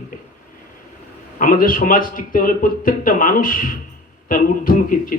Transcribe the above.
আমাদের সমাজ টিকতে হলে প্রত্যেকটা মানুষ তার ঊর্ধ্বমুখী।